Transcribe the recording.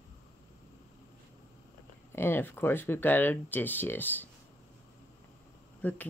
And of course, we've got Odysseus looking.